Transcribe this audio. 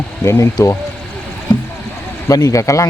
เหลือหนึ่งตัว บัดนี้ก็กำลัง